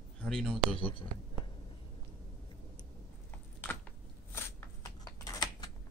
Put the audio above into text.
How do you know what those look like?